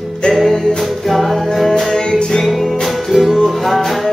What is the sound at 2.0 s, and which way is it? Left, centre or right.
Music, left.